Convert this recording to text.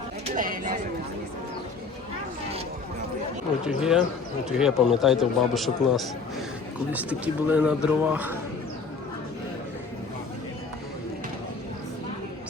Утюги, утюги, пам'ятаєте, у бабушок у нас колись такі були на дровах.